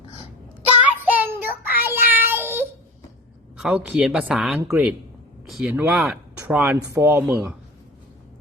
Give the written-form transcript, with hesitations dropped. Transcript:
จอเขียนรูปอะไร เขาเขียนภาษาอังกฤษ เขียนว่า transformer.